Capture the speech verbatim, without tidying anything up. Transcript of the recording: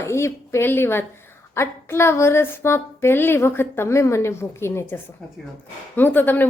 એ પહેલી વાત, આટલા વર્ષમાં પહેલી વખત તમે મને મૂકીને જશો. સાચી વાત. હું તો તમને.